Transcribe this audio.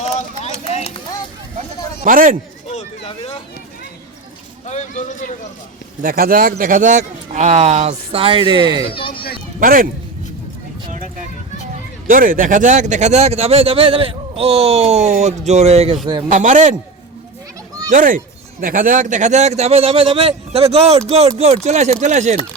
মারেন, দেখা যাক, দেখা যাক, সাইডে মারেন জোরে, দেখা যাক, দেখা যাক, যাবে যাবে যাবে, ও জোরে হয়ে গেছে। মারেন জোরে, দেখা যাক, দেখা যাক, যাবে যাবে যাবে যাবে, good good good, চলে আসেন, চলে আসেন।